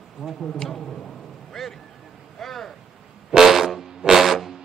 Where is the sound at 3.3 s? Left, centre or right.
Centre.